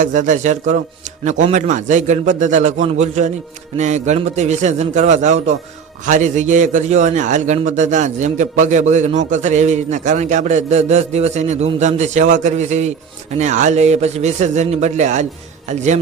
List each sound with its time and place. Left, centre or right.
0.0 s a man's voice: right